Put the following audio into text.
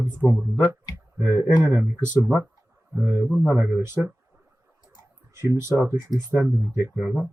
Komutunda en önemli kısımlar bunlar arkadaşlar. Şimdi sağ tuş üstten dedim tekrardan.